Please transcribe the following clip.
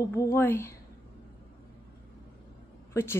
Boy. What you